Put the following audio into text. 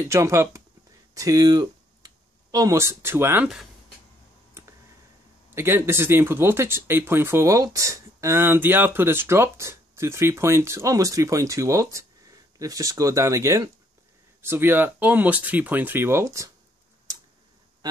Jump up to almost 2 amp. Again, this is the input voltage, 8.4 volt, and the output has dropped to almost 3.2 volt. Let's just go down again. So we are almost 3.3 volt.